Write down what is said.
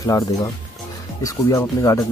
Flower देगा। इसको भी आप अपने गार्डन।